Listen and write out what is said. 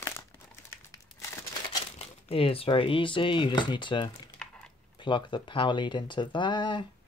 It's very easy, you just need to plug the power lead into there.